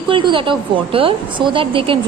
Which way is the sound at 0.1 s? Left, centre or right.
Right.